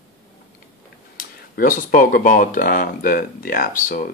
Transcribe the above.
We also spoke about the apps. So